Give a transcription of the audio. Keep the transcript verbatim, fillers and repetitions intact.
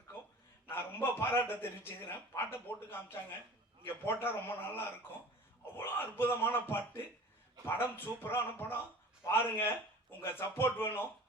இருக்கும். நான் ரொம்ப பாராட்ட தெரிவிச்சுக்கிறேன். பாட்டை போட்டு காமிச்சாங்க, இங்கே போட்டால் ரொம்ப நல்லா இருக்கும். அவ்வளோ அற்புதமான பாட்டு. படம் சூப்பரான படம், பாருங்க. உங்கள் சப்போர்ட் வேணும்.